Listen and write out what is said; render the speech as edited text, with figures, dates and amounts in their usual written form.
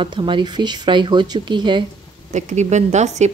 हमारी fish fry हो चुकी है। तकरीबन 10 से